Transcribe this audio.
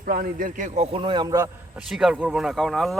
প্রাণীদেরকে কখনোই আমরা শিকার করব না, কারণ আল্লাহ।